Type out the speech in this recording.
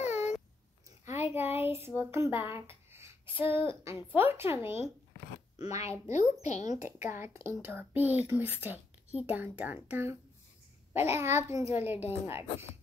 Hi guys, welcome back. So unfortunately, my blue paint got into a big mistake. He dun dun dun. But it happens while you're doing art.